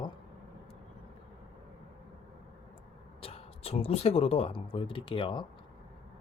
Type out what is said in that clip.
자, 전구색으로도 한번 보여드릴게요.